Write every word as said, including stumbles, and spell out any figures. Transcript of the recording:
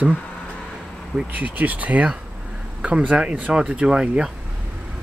Which is just here, comes out inside the derailleur.